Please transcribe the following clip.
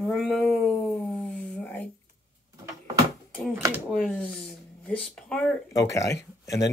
Remove, I think it was this part. Okay. And then